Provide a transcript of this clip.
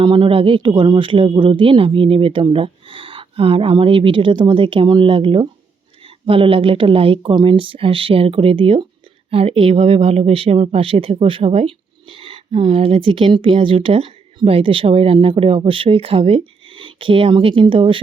নামানোর আগে একটু গরম মশলার গুঁড়ো দিয়ে নামিয়ে নেবে তোমরা। আর আমার এই ভিডিওটা তোমাদের কেমন লাগলো? ভালো লাগলে একটা লাইক, কমেন্টস আর শেয়ার করে দিও। আর এইভাবে ভালোবেসে আমার পাশে থেকো সবাই। আর চিকেন পেঁয়াজুটা বাড়িতে সবাই রান্না করে অবশ্যই খাবে, খেয়ে আমাকে কিন্তু অবশ্যই।